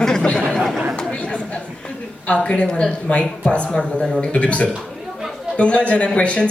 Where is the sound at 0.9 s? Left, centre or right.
Left.